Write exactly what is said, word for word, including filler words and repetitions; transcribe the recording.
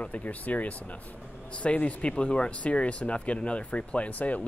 Don't think you're serious enough. Say these people who aren't serious enough get another free play, and say it